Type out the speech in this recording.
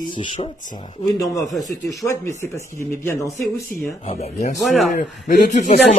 C'est chouette, ça. Oui, non, mais enfin, c'était chouette, mais c'est parce qu'il aimait bien danser aussi, hein. Ah bah bien Voilà. sûr. Mais de toute façon,